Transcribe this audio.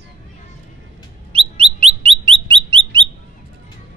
(no speech)